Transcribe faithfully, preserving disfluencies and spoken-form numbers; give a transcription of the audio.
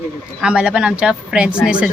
आम्हाला पण आमच्या फ्रेंड्सने.